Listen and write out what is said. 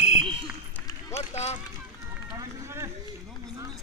Corta.